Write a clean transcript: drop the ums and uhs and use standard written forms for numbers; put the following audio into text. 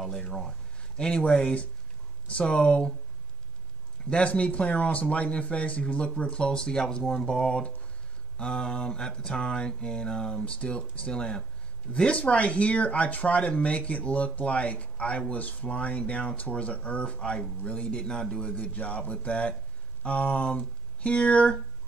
Later on. Anyways, so that's me playing around some lightning effects. If you look real closely, I was going bald at the time, and still am. This right here, I try to make it look like I was flying down towards the earth. I really did not do a good job with that. Here,